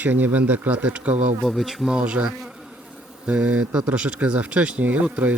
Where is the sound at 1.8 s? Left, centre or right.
Right.